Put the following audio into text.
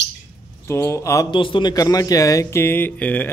तो आप दोस्तों ने करना क्या है कि